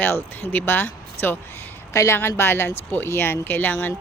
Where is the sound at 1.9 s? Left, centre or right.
Left.